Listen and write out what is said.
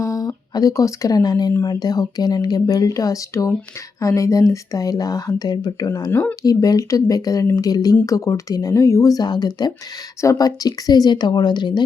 ಅದಕ್ಕೋಸ್ಕರ ನಾನೇನು ಮಾಡಿದೆ, ಓಕೆ ನನಗೆ ಬೆಲ್ಟು ಅಷ್ಟು ಇದು ಅನ್ನಿಸ್ತಾ ಇಲ್ಲ ಅಂತ ಹೇಳ್ಬಿಟ್ಟು ನಾನು ಈ ಬೆಲ್ಟದ್ದು ಬೇಕಾದರೆ ನಿಮಗೆ ಲಿಂಕ್ ಕೊಡ್ತೀನಿ ನಾನು, ಯೂಸ್ ಆಗುತ್ತೆ. ಸ್ವಲ್ಪ ಚಿಕ್ಕ ಸೈಜೇ ತೊಗೊಳೋದ್ರಿಂದ.